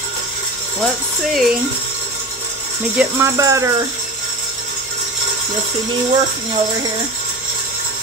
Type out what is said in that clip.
Let's see. Let me get my butter. You'll see me working over here.